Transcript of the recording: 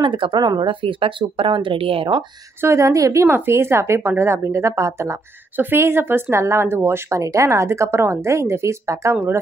அதுக்கப்புறம் நம்மளோட face pack சூப்பராக வந்து ரெடி ஆயிரும். ஸோ இதை வந்து எப்படி நம்ம ஃபேஸில் அப்ளை பண்ணுறது அப்படின்றத பார்த்துடலாம். ஸோ ஃபேஸை ஃபர்ஸ்ட் நல்லா வந்து வாஷ் பண்ணிவிட்டேன். நான் அதுக்கப்புறம் வந்து இந்த ஃபேஸ் பேக்கை உங்களோட